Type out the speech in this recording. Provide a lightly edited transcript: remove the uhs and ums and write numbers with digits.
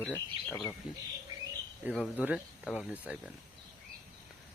ধরে তারপর আপনি এইভাবে ধরে তারপর আপনি চাইবেন।